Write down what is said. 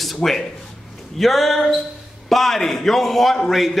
Sweat. Your body, your heart rate.